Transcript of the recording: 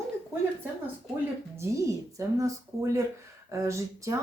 Колір — це в нас колір дії, це в нас колір життя.